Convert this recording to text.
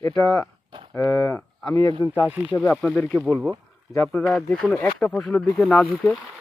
এটা আমি একজন চাষি হিসাবে আপনাদেরকে বলবো যে আপনারা যে কোনো একটা ফসলের দিকে না ঝুঁকে।